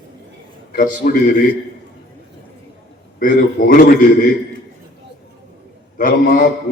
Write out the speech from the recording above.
ಕರ್ಸ್ಬಿಟ್ಟಿದ್ದೀರಿ, ಬೇರೆ ಹೊಗಳ್ಬಿಟ್ಟಿದ್ದೀರಿ. ಧರ್ಮ.